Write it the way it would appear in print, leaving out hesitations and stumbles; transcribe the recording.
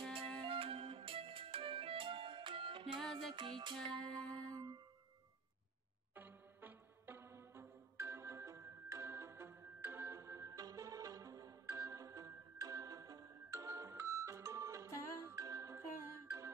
Miyazaki-chan.